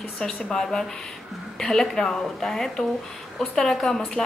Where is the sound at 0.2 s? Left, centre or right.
Left.